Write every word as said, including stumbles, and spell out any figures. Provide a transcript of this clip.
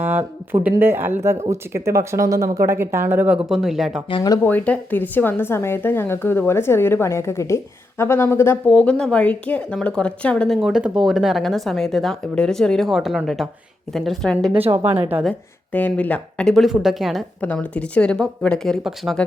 ഫുഡിന്റെ അല്ലാതെ ഉച്ചക്കത്തെ ഭക്ഷണമൊന്നും നമുക്കിവിടെ കിട്ടാനുള്ളൊരു വകുപ്പൊന്നും ഇല്ല കേട്ടോ. ഞങ്ങൾ പോയിട്ട് തിരിച്ച് വന്ന സമയത്ത് ഞങ്ങൾക്ക് ഇതുപോലെ ചെറിയൊരു പണിയൊക്കെ കിട്ടി. അപ്പോൾ നമുക്കിതാ പോകുന്ന വഴിക്ക് നമ്മൾ കുറച്ച് അവിടെ നിന്ന് ഇങ്ങോട്ട് പോരുന്ന ഇറങ്ങുന്ന സമയത്ത് ഇതാ ഇവിടെ ഒരു ചെറിയൊരു ഹോട്ടലുണ്ട് കേട്ടോ. ഇതെന്റെ ഒരു ഫ്രണ്ടിന്റെ ഷോപ്പാണ് കേട്ടോ അത്, തേൻവില്ല. അടിപൊളി ഫുഡൊക്കെയാണ്. അപ്പോൾ നമ്മൾ തിരിച്ച് വരുമ്പോൾ ഇവിടെ കയറി ഭക്ഷണമൊക്കെ.